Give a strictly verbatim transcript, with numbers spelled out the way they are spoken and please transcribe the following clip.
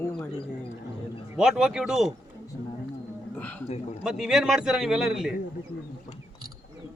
What work you do? ಮತ್ತೆ ನೀವೇನ್ ಮಾಡ್ತೀರಾ ನೀವೆಲ್ಲರಲ್ಲಿ?